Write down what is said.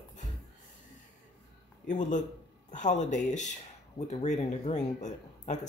It would look holiday-ish with the red and the green, but I could